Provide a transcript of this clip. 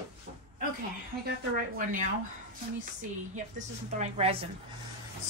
Okay, I got the right one now. Let me see. Yep, this isn't the right resin.